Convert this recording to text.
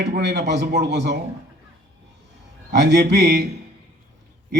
పెట్టుకుని పసుపు బోర్డు కోసము అని చెప్పి.